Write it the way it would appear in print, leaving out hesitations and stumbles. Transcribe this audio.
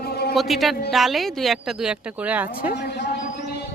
প্রতিটা ডালে দুই একটা দুই একটা করে আছে।